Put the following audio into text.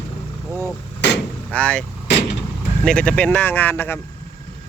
โอ้ ตาย นี่ก็จะเป็นหน้างานนะครับ